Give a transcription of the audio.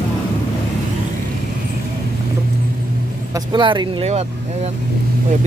Pas pula hari ini lewat, ya kan? Oh ya.